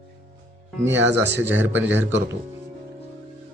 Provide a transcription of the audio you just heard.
मी आज असे जाहीरपणे जाहीर करतो.